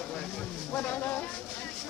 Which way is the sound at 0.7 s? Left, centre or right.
Left.